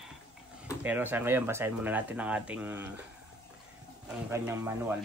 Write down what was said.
Pero sa ngayon, basahin muna natin ang kanyang manual.